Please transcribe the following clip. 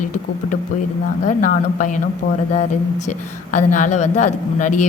சொல்லிட்டு கூப்பிட்டு போயிருந்தாங்க. நானும் பையனும் போகிறதா இருந்துச்சு. அதனால் வந்து அதுக்கு முன்னாடியே.